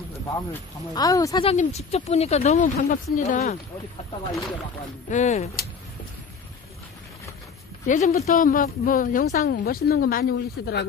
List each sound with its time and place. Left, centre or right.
0.3 s speech: centre; by 3.5 s left
5.1 s speech: left
7.8 s speech: left